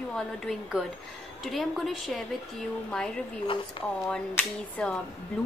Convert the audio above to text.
You all are doing good. Today I'm going to share with you my reviews on these blue